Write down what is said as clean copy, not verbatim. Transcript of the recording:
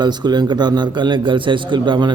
School Venkatarao Nagar colony, girls high school Brahmana.